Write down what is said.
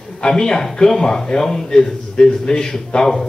A minha cama é um desleixo tal.